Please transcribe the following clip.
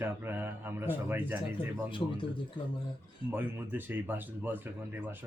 আমরা সবাই জানি যে বঙ্গবন্ধু দেখলাম, বঙ্গবন্ধু সেই বজ্রকণ্ঠে ভাষণ।